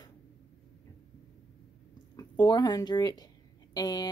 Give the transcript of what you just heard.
400.